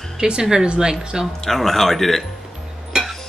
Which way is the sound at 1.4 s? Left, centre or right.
Centre.